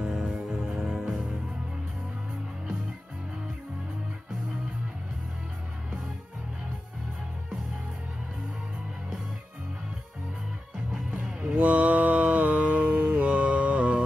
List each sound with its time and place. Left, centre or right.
0.0 s music: centre
10.9 s music: centre
11.5 s mantra: right